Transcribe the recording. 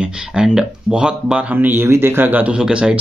And बहुत बार हमने ये भी देखा है गातुसो के साइड।